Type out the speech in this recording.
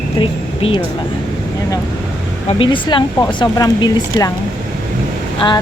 Electric bill. Yan o. Mabilis lang po, sobrang bilis lang. At